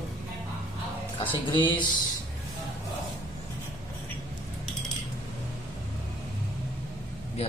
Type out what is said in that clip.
Kasih grease. Biar